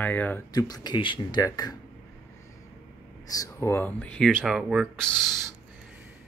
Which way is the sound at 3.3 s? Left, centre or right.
Centre.